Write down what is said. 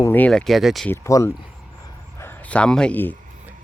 รุ่งนี้แหละแกจะฉีดพ่น ซ้ำให้อีก